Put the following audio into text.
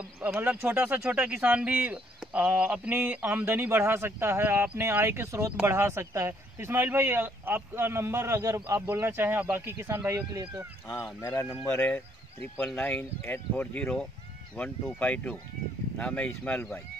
मतलब छोटा सा छोटा किसान भी अपनी आमदनी बढ़ा सकता है, अपने आय के स्रोत बढ़ा सकता है। इस्माइल भाई, आपका नंबर अगर आप बोलना चाहें आप बाकी किसान भाइयों के लिए तो। हाँ, मेरा नंबर है 9998401252। नाम है इस्माइल भाई।